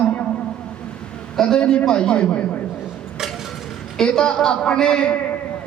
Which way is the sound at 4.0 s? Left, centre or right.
Left.